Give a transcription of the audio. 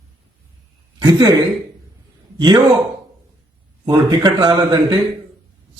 అయితే ఏవో మన టికెట్ రాలేదంటే.